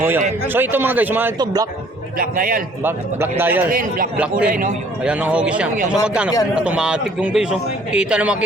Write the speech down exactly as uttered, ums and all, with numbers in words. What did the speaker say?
Oh, yan. So ito mga guys, mga ito black. Black dial. Black, black dial. Black din, black kulay, din. no? Ayan ang hugis niya. So magkano? Automatic yung guys, oh. Kita naman.